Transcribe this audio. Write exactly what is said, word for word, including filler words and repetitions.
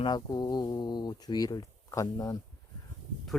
은하구 주위를 걷는.